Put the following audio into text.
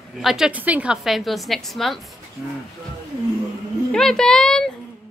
I dread to think our phone bills next month. You right, Ben?